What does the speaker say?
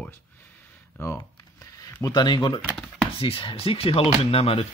Pois. Joo. Mutta niin kun, siis siksi halusin nämä nyt.